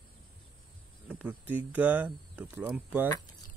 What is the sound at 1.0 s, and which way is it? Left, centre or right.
Speech, centre.